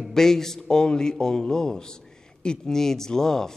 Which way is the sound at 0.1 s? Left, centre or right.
Centre.